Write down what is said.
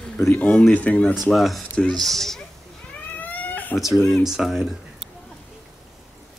Where the only thing that's left is what's really inside.